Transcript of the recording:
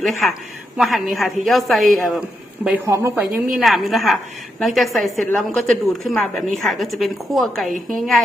เลยค่ะว่าหันนี่ค่ะ ที่เย้าใส่ ใบหอมลงไปยังมีน้ำอยู่นะคะ หลังจากใส่เสร็จแล้วมันก็จะดูดขึ้นมาแบบนี้ค่ะ ก็จะเป็นคั่วไก่ง่ายๆ